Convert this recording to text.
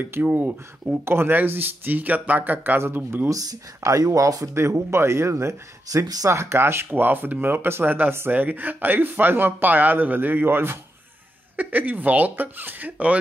Que o Cornelius Stirk ataca a casa do Bruce, aí o Alfred derruba ele, né? Sempre sarcástico o Alfred, o melhor personagem da série. Aí ele faz uma parada, velho, ele olha, ele volta.